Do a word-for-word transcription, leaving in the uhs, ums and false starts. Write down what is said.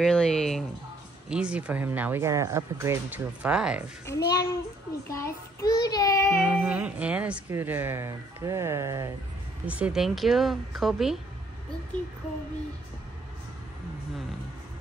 Really easy for him now. We gotta upgrade him to a five. And then we got a scooter. Mm-hmm. And a scooter. Good. You say thank you, Kobe? Thank you, Kobe. Mm-hmm.